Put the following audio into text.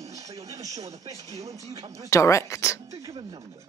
So you're never sure the best deal until you come to Direct. Think of a number.